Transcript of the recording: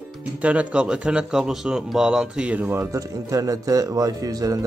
İnternet kablo, Ethernet kablosu bağlantı yeri vardır. İnternete Wi-Fi üzerinden.